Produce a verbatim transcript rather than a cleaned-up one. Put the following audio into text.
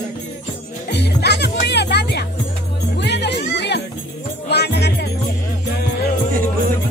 दादा भुया दादा भुया भुया.